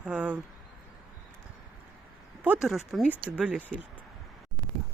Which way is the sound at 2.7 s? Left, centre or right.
Centre.